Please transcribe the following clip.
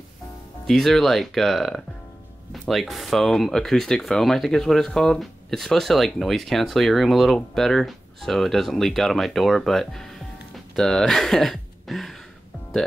These are like foam, acoustic foam, I think is what it's called. It's supposed to like noise cancel your room a little better so it doesn't leak out of my door, but the